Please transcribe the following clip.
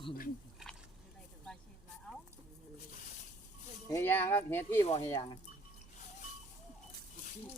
เฮยางครับ เฮที่บ่เฮยาง